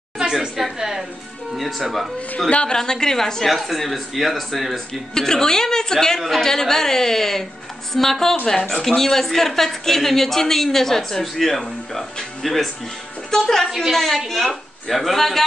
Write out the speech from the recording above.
Cukierki. Na ten. Nie trzeba. Który Dobra, nagrywa się. Ja chcę niebieski, ja też chcę niebieski. Próbujemy cukierki Jellyberry. Smakowe, zgniłe skarpetki, wymiociny i inne rzeczy. Max już je, Monika. Niebieski. Kto trafił na jaki? No. Ja biorę. Uwaga.